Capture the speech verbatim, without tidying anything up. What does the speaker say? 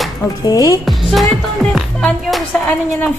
Okay? So, ito din, ano, sa ano niya ng